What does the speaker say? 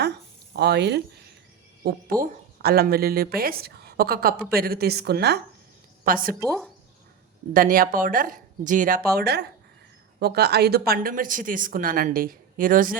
Oil, ఉప్పు, అల్లం వెల్లుల్లి పేస్ట్, ఒక కప్పు పెరుగు తీసుకున్న, పసుపు, ధనియా పౌడర్, జీరా పౌడర్, ఒక 5 పండు మిర్చి తీసుకున్నానండి. ఈరోజు.